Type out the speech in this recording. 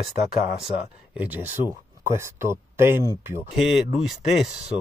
Questa casa è Gesù, questo tempio che lui stesso.